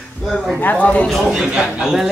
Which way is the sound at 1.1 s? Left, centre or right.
Centre.